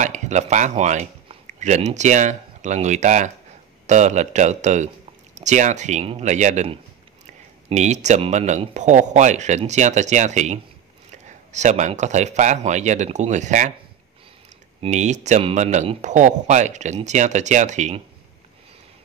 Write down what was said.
Là phá hoại, 人家 là người ta, 的 là trợ từ, 家庭 là gia đình. 你怎么能破坏人家的家庭? Sao bạn có thể phá hoại gia đình của người khác? 你怎么能破坏人家的家庭?